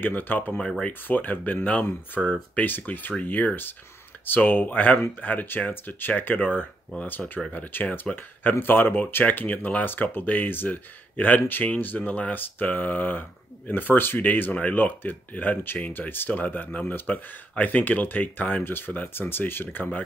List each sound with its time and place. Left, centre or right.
0.0 s speech: left
0.6 s speech: centre
1.0 s speech: left